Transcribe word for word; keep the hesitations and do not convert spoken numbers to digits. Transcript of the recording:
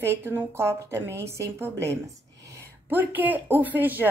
Feito num copo também, sem problemas. Por que o feijão?